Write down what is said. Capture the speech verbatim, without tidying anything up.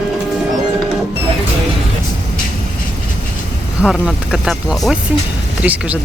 Гарна така тепла осінь, трішки вже.